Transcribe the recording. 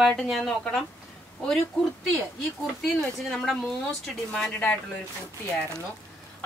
ആയിട്ട് ഞാൻ നോക്കണം ഒരു കുർത്തി. ഈ കുർത്തി എന്ന് വെച്ചിട്ട് നമ്മുടെ മോസ്റ്റ് ഡിമാൻഡഡ് ആയിട്ടുള്ള ഒരു കുർത്തിയായിരുന്നു.